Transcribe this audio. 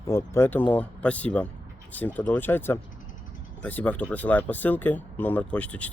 Вот, поэтому спасибо всім, хто долучається. Спасибо, хто присилає посилки. Номер почти.